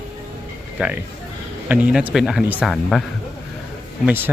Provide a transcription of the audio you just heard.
ไก่ อันนี้น่าจะเป็นอาหารอีสานปะ ไม่ใช่